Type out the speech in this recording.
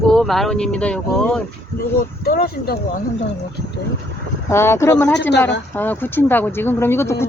요거 10,000원입니다. 요거. 이거 떨어진다고 안 한다는 것 같은데. 아, 그러면 하지 마라. 아, 굳힌다고 지금. 그럼 이것도.